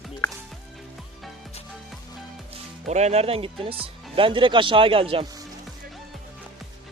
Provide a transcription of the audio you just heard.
Oraya nereden gittiniz? Ben direkt aşağı geleceğim.